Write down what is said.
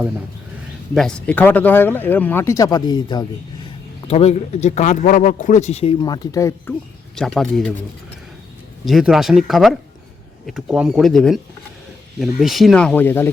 হবে না। ব্যাস, এই খাবারটা দেওয়া হয়ে গেলো। এবার মাটি চাপা দিয়ে দিতে হবে। তবে যে কাঁধ বরাবর খুঁড়েছি সেই মাটিটা একটু চাপা দিয়ে দেবো। যেহেতু রাসায়নিক খাবার, একটু কম করে দেবেন, যেন বেশি না হয়ে যায়, তাহলে।